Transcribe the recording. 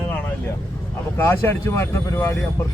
കാണാനില്ല. അപ്പൊ കാശ് അടിച്ചു മാറ്റുന്ന പരിപാടി അപ്പുറത്ത്.